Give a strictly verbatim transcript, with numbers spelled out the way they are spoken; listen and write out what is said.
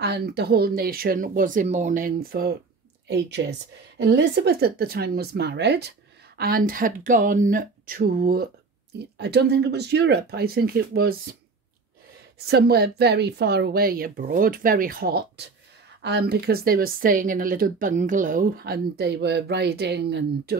And the whole nation was in mourning for ages. Elizabeth at the time was married and had gone to, I don't think it was Europe, I think it was somewhere very far away abroad, very hot, um, because they were staying in a little bungalow and they were riding and